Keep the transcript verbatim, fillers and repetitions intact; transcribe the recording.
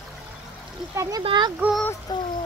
Ikannya bagus tuh.